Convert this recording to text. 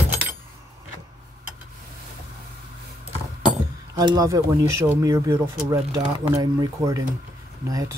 I love it when you show me your beautiful red dot when I'm recording and I have to